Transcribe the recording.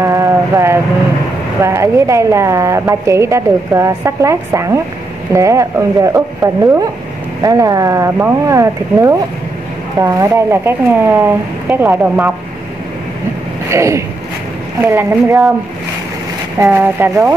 Và ở dưới đây là ba chỉ đã được sắc lát sẵn để rồi úp và nướng. Đó là món thịt nướng. Còn ở đây là các loại đồ mọc. Đây là nấm rơm, cà rốt.